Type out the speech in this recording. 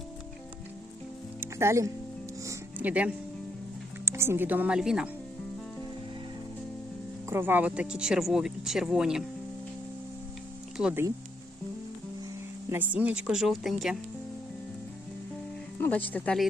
Далі йде всім відома мальвіна. Кроваво такі червоні плоди. Насіннячко жовтеньке. Ну, бачите, далі.